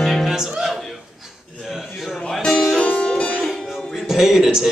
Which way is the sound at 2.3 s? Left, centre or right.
Centre.